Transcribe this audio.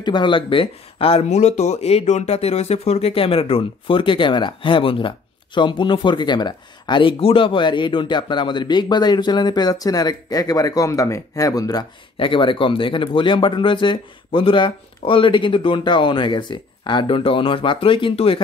ভালো লাগবে। আর মূলত এই ড্রোনটাতে রয়েছে 4K camera drone, 4K camera. হ্যাঁ বন্ধুরা, সম্পূর্ণ 4K camera. আর এই good of wire এই ড্রোনটি আপনারা আমাদের বিগ বাজার ইউটিউব চ্যানেলে পেয়ে যাচ্ছেন আর একেবারে কম দামে। হ্যাঁ বন্ধুরা, একেবারে কম দামে। এখানে ভলিউম বাটন রয়েছে বন্ধুরা। অলরেডি কিন্তু ড্রোনটা অন হয়ে গেছে। আর ড্রোনটা অন হওয়ার মাত্রই কিন্তু এখানে।